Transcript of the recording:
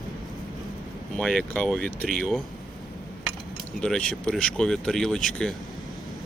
Має кавові тріо. До речі, пиріжкові тарілочки.